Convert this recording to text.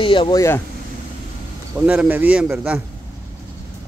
Voy a ponerme bien, ¿verdad?